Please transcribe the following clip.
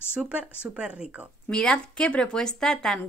Súper, súper rico. Mirad qué propuesta tan